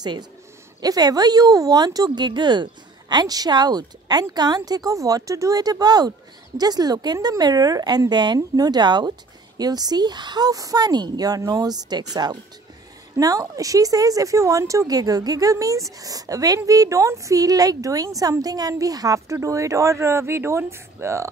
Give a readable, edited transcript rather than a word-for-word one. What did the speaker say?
Says, if ever you want to giggle and shout and can't think of what to do it about, just look in the mirror and then, no doubt, you'll see how funny your nose sticks out. Now, she says if you want to giggle, giggle means when we don't feel like doing something and we have to do it, or we don't